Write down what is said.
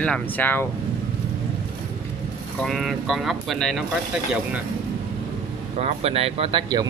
Làm sao con ốc bên đây nó có tác dụng nè, con ốc bên đây có tác dụng.